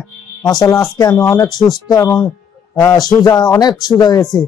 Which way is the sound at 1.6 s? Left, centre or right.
Left.